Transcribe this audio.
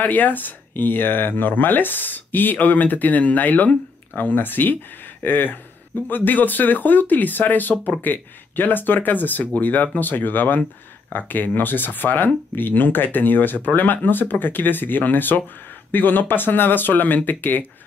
Y normales. Y obviamente tienen nylon, aún así. Digo, se dejó de utilizar eso porque ya las tuercas de seguridad nos ayudaban a que no se zafaran y nunca he tenido ese problema. No sé por qué aquí decidieron eso. Digo, no pasa nada, solamente que